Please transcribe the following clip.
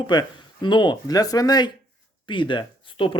Но для свиней піде 100%.